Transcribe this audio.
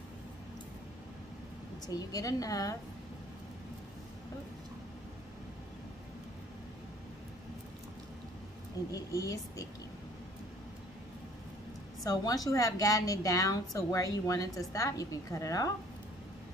Until you get enough. Oops. And it is sticky. So once you have gotten it down to where you want it to stop, you can cut it off.